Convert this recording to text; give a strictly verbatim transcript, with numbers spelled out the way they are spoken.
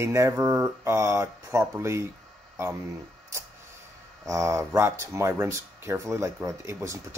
Never uh, properly um, uh, wrapped my rims carefully. Like, uh, it wasn't protected.